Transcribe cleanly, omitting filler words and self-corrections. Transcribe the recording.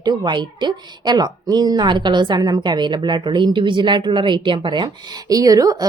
White, yellow, ഈ നാല് കളേഴ്സാണ് നമുക്ക് അവൈലബിൾ ആയിട്ടുള്ളത്. ഇൻഡിവിജ്വൽ ആയിട്ടുള്ള റേറ്റ് ഞാൻ പറയാം. ഈ ഒരു